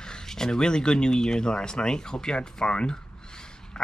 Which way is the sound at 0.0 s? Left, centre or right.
Centre.